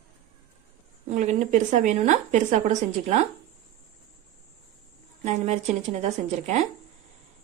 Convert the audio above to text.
உங்களுக்கு இன்னும் பெருசாக வேணும்னா பெருசாக கூட செஞ்சுக்கலாம். நான் இந்த மாதிரி சின்ன சின்னதாக செஞ்சுருக்கேன்.